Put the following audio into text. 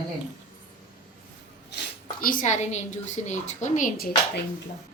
ఈసారి నేను చూసి నేర్చుకొని నేను చేస్తా ఇంట్లో.